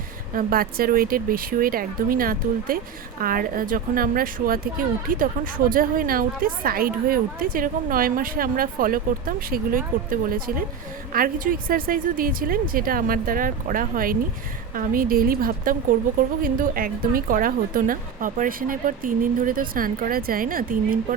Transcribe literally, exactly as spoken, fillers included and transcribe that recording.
বাচ্চার ওয়েটের বেশি ওয়েট একদমই না তুলতে, আর যখন আমরা শোয়া থেকে উঠি তখন সোজা হয়ে না উঠতে, সাইড হয়ে উঠতে, যেরকম নয় মাসে আমরা ফলো করতাম সেগুলোই করতে বলেছিলেন। আর কিছু এক্সারসাইজও দিয়েছিলেন যেটা আমার দ্বারা আর করা হয়নি। আমি ডেলি ভাবতাম করব করব, কিন্তু একদমই করা হতো না। অপারেশনের পর তিন দিন ধরে তো স্নান করা যায় না, তিন দিন পর।